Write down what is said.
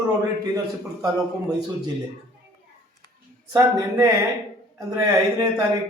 ಹೋಬಳಿ, T Narasipura taluk, Mysuru ಜಿಲ್ಲೆ. Sir, ನಿನ್ನೆ ಅಂದರೆ 5ನೇ ತಾರೀಕು.